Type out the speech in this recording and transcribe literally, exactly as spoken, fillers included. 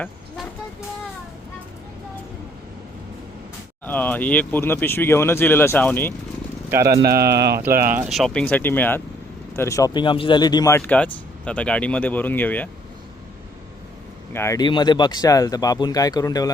नंतर ते अं, ही एक पूर्ण पिशवी घेऊनच इलेला श्रावणी, कारण अं, म्हटलं शॉपिंगसाठी मिळात. तर शॉपिंग आमची झाली डीमार्ट काच. तर आता गाडीमध्ये भरून घेऊया. गाडीमध्ये बघशाल तर बाबून काय करून ठेवला.